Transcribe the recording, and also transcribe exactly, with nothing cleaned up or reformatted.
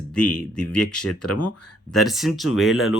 దివ్యక్షేత్రము దర్శించు వేళలు.